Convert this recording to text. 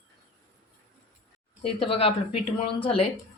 तर इथं बघा आपलं पीठ मळून झालंय.